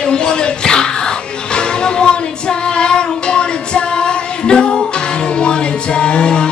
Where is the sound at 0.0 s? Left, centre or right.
Left.